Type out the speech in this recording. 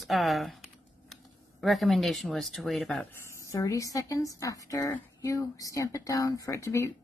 Recommendation was to wait about 30 seconds after you stamp it down for it to be